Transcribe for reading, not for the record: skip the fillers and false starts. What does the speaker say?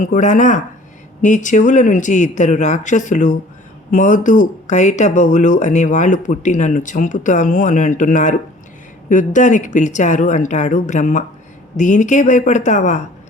కూడానా? నీ చెవుల నుంచి ఇద్దరు రాక్షసులు మధు కైటభులు అనేవాళ్ళు పుట్టి నన్ను చంపుతాము అని అంటున్నారు. యుద్ధానికి పిలిచారు అంటాడు బ్రహ్మ. దీనికే భయపడతావా?